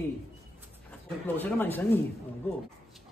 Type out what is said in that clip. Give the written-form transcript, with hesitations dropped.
Closer naman, sa knee. Oh, go.